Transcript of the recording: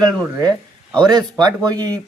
ನೋಡ್ರಿ, ಅವರೇ ಸ್ಪಾಟ್ಗೆ ಹೋಗಿ.